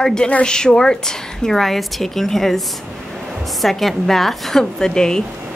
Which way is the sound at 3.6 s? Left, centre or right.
Centre.